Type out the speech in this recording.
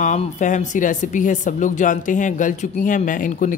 आम फहम सी रेसिपी है, सब लोग जानते हैं। गल चुकी हैं, मैं इनको।